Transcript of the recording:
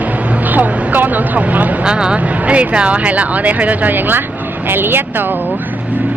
痛，乾到痛咯。啊哈，跟住就係啦，我哋去到再影啦。呢一度。